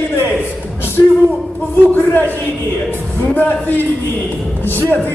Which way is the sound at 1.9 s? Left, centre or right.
Left.